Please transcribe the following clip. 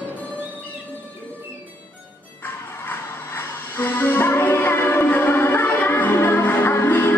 Bailando, bailando.